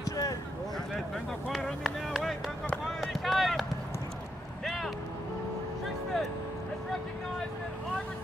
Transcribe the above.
Don't go quiet on me now, wait, don't go quiet. Okay. Now, Tristan has recognized that I've